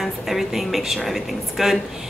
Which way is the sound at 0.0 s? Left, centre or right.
Centre.